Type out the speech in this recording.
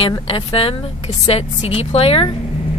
AM/FM cassette CD player.